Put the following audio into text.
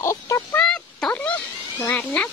Eskavator nih, warna.